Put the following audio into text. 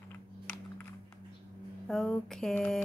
Okay.